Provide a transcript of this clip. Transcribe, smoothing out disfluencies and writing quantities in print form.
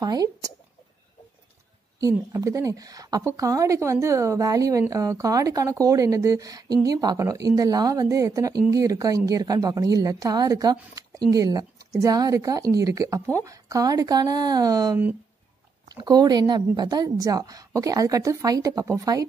Fight in, அப்படி தானே? அப்போ கார்டுக்கு வந்து வேல்யூ, கார்டுக்கான கோடு என்னது? இங்கேயும் பார்க்கணும். இந்த லா வந்து எத்தனை இங்கே இருக்கா, இங்கே இருக்கான்னு பார்க்கணும். இல்லை. டா இருக்கா? இங்கே இல்லை. ஜா இருக்கா? இங்கே இருக்குது. அப்போது கார்டுக்கான கோடு என்ன அப்படின்னு பார்த்தா ஜா. ஓகே, அதுக்கடுத்து ஃபைட்டை பார்ப்போம். ஃபைட்.